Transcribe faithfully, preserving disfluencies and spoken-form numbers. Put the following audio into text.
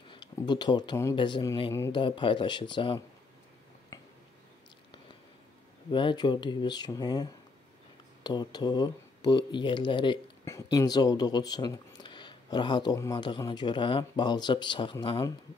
Bu tortun bəzəmliyini də paylaşacağam. Və gördüyünüz kimi tortu bu yerləri incə olduğu üçün rahat olmadığına görə balaca bıçaqla.